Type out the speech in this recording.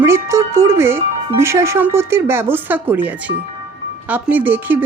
মৃত্যুর পূর্বে বিষয় সম্পত্তির ব্যবস্থা করিয়াছি, আপনি দেখিবেন।